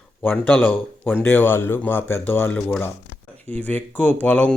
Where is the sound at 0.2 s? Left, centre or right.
Left.